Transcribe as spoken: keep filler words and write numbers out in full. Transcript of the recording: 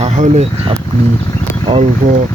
তাহলে আপনি অল্প।